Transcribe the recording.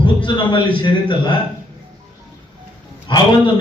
ಹುಚ್ಚು ನಮ್ಮಲ್ಲಿ ಸೇರಿತಲ್ಲ, ಆ ಒಂದು.